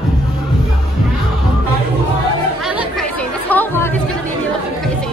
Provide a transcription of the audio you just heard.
I look crazy. This whole vlog is going to be me looking crazy.